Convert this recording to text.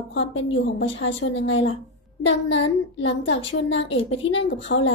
ความเป็นอยู่ของประชาชนยังไงล่ะ ดังนั้นหลังจากชวนนางเอกไปที่นั่นกับเขาแล้